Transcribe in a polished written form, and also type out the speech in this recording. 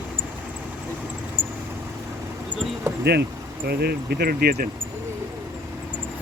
দেন, ভিতরে দিয়ে দেন।